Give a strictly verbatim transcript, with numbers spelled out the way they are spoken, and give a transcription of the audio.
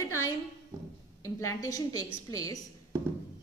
The time implantation takes place,